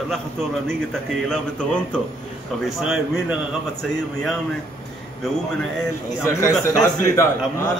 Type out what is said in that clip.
שלח אותו להנהיג את הקהילה בטורונטו, רבי ישראל מילר, הרב הצעיר מירמה, והוא מנהל עושה חסד עד בלי די. עמוד.